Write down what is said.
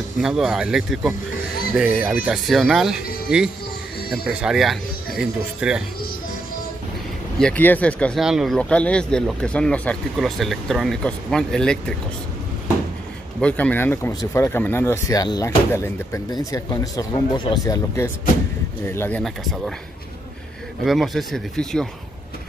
Destinado a eléctrico de habitacional y empresarial e industrial. Y aquí ya se escasean los locales de lo que son los artículos electrónicos, bueno, eléctricos. Voy caminando como si fuera caminando hacia el Ángel de la Independencia con estos rumbos o hacia lo que es la Diana Cazadora. Ahí vemos ese edificio.